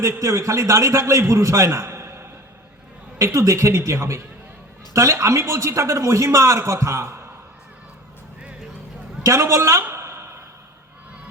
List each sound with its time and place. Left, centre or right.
0.2 s a man's voice: right
3.2 s a man's voice: right
9.2 s a man's voice: right
9.9 s a sound: right